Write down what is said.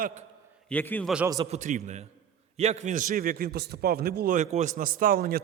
Як він вважав за потрібне. Як він жив, як він поступав, не було якогось наставлення.